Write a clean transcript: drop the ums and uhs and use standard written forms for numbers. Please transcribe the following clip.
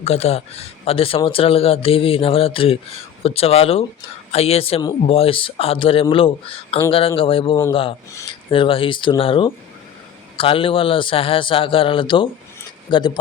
గత 10 సంవత్సరాలుగా దేవి నవరాత్రి ఉత్సవాలు ఐఎస్ఎం బాయ్స్ ఆధ్వర్యంలో అంగరంగ వైభవంగా నిర్వహిస్తున్నారు. కాలనీ వాళ్ళ సహాయ సహకారాలతో గత.